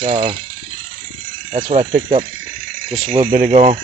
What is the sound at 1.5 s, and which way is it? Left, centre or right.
Speech, centre.